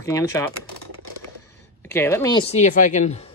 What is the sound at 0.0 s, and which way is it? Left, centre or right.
Speech, centre.